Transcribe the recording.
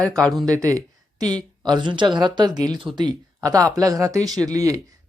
काढून देते. ती अर्जुनच्या घरात तर गेलीच होती, आता आपल्या घरातही शिरलीये.